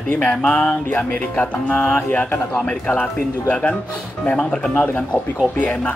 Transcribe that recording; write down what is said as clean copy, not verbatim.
Jadi memang di Amerika Tengah ya kan, atau Amerika Latin juga kan memang terkenal dengan kopi-kopi enak.